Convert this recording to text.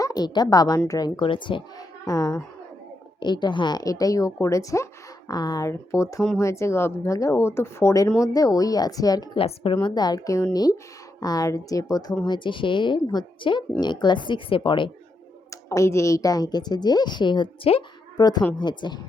এটা বাবান ড্রয়িং করেছে। এটা হ্যাঁ, এটাই ও করেছে। আর প্রথম হয়েছে গ বিভাগে, ও তো ফোরের মধ্যে ওই আছে আর কি, ক্লাস ফোরের মধ্যে আর কেউ নেই। আর যে প্রথম হয়েছে সে হচ্ছে ক্লাস সিক্সে পড়ে। এই যে এইটা এঁকেছে যে, সে হচ্ছে প্রথম হয়েছে।